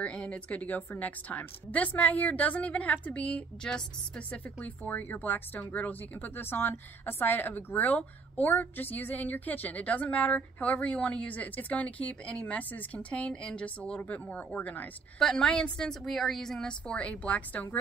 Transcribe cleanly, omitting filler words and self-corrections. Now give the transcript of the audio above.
And it's good to go for next time. This mat here doesn't even have to be just specifically for your Blackstone griddles. You can put this on a side of a grill or just use it in your kitchen. It doesn't matter however you want to use it. It's going to keep any messes contained and just a little bit more organized. But in my instance, we are using this for a Blackstone griddle.